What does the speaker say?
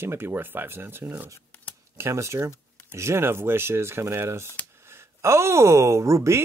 He might be worth 5 cents. Who knows? Chemister. Jinn of Wishes coming at us. Oh, Ruby